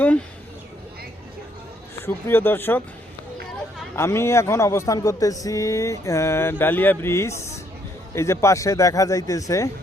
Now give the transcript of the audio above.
সুপ্রিয় দর্শক, আমি এখন অবস্থান করতেছি ডালিয়া ব্রিজ। এই যে পাশে দেখা যাইতেছে।